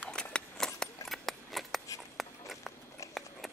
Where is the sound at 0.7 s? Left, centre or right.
Centre.